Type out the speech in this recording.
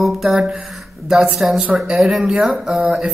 Hope that that stands for Air India. If